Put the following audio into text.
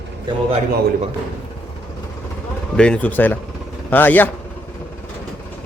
त्यामुळे गाडी मागवली बघा ड्रेनेज उपसायला. हां, या.